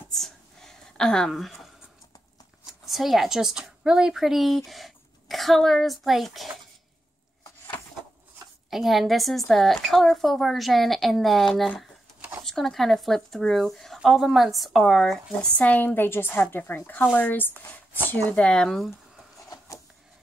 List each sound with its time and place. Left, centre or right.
0.1 s a sound: centre
2.9 s a woman's voice: centre
8.6 s a woman's voice: centre
15.4 s speech: left
18.3 s speech: centre